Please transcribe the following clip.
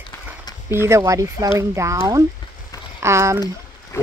Be the wadi flowing down.